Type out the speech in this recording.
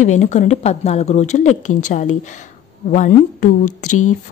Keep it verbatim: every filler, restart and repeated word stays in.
వెనుక నుండి పద్నాలుగు రోజులు లెక్కించాలి. One two three.